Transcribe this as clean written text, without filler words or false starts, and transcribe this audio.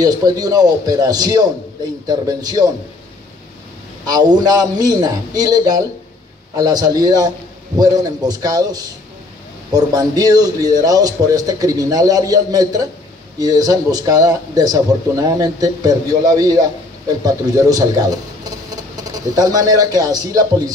Después de una operación de intervención a una mina ilegal, a la salida fueron emboscados por bandidos liderados por este criminal Arias Metra, y de esa emboscada desafortunadamente perdió la vida el patrullero Salgado. De tal manera que así la policía